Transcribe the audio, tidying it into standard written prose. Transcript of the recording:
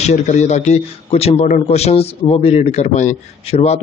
Share करिए ताकि कुछ इंपॉर्टेंट क्वेश्चंस वो भी रीड कर पाएँ। शुरुआत।